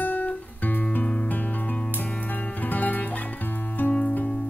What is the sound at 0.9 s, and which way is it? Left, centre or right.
Music, left.